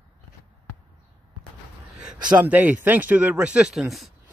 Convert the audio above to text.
Someday, thanks to the resistance.